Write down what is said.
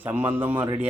சம்பந்தமும் ரெடி.